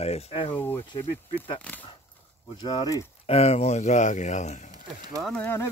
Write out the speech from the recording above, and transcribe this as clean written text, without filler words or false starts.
Evo, ovo će biti pita od žari. E, moj dragi, Alen. E, stvarno, ja ne.